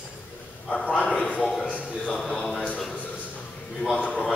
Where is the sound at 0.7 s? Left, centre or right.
Left.